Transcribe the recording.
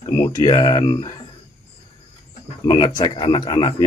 Kemudian mengecek anak-anaknya.